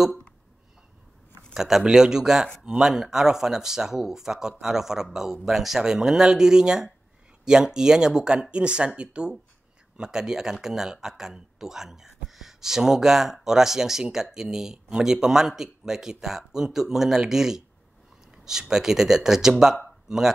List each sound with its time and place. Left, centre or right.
1.5 s speech: centre